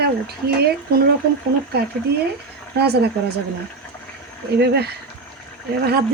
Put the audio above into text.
উঠিয়ে কোনো রকম কোনো কাঠি দিয়ে নাড়াচাড়া করা যাবে না। এভাবে এভাবে হাত।